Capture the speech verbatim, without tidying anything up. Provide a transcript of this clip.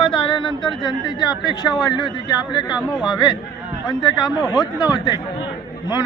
आल्यानंतर जनतेची अपेक्षा वाढली होती की आपले कामं व्हावेत, पण ते कामं होत नव्हते. म्हणून.